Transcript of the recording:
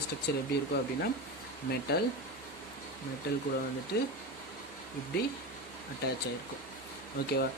Structure எப்படி இருக்கும் அப்படின்னா மெட்டல் கூட வந்துட்டு இப்படி அட்டாச் ஆகிருக்கும். ஓகேவா?